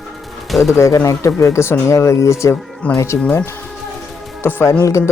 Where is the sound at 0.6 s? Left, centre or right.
Left.